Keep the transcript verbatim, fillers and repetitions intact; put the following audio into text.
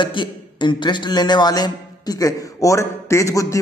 कि इंटरेस्ट लेने वाले, ठीक है, और तेज बुद्धि।